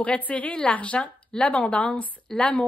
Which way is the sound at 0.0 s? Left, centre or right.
Left.